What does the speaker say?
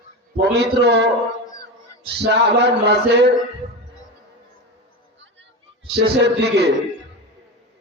পবিত্র শাবান মাসের শেষের দিকে।